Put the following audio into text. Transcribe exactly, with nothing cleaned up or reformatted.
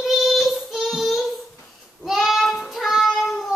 B Cs. Next time.